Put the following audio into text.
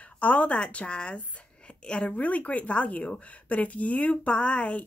All that jazz at a really great value. But if you buy